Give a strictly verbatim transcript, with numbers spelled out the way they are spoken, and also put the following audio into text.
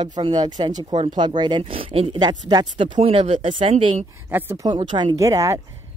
From the extension cord and plug right in. And that's, that's the point of ascending. That's the point we're trying to get at.